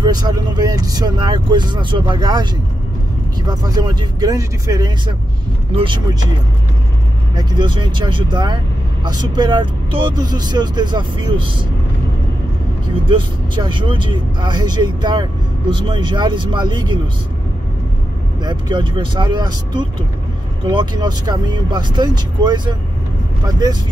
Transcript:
Adversário não venha adicionar coisas na sua bagagem que vai fazer uma grande diferença no último dia. Né? Que Deus venha te ajudar a superar todos os seus desafios. Que Deus te ajude a rejeitar os manjares malignos, né? Porque o adversário é astuto, coloca em nosso caminho bastante coisa para desviar.